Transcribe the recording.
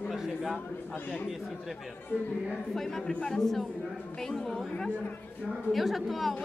Para chegar até aqui esse entreveiro? Foi uma preparação bem longa. Eu já estou há